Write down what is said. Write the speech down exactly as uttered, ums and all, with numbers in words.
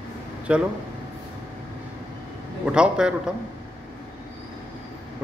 चलो उठाओ पैर उठाओ।